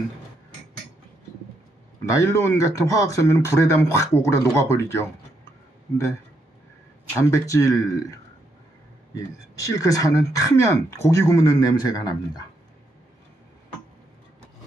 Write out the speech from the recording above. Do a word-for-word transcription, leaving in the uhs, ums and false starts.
나일론 같은 화학섬유는 불에 대면 확 오그라 녹아버리죠. 근데 단백질 실크사는 타면 고기 굽는 냄새가 납니다.